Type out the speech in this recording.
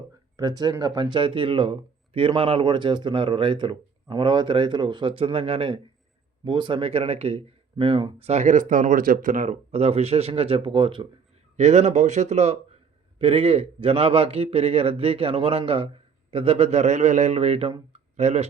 ప్రత్యేకంగా పంచాయతీల్లో తీర్మానాలు కూడా చేస్తున్నారు రైతులు. అమరావతి రైతులు స్వచ్ఛందంగానే భూ సమీకరణకి మేము సహకరిస్తామని కూడా చెప్తున్నారు. అదొక విశేషంగా చెప్పుకోవచ్చు. ఏదైనా భవిష్యత్తులో పెరిగే జనాభాకి, పెరిగే రద్దీకి అనుగుణంగా పెద్ద పెద్ద రైల్వే లైన్లు వేయటం, రైల్వే.